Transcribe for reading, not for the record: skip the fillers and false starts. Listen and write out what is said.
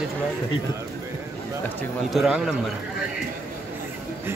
ये तो wrong number है।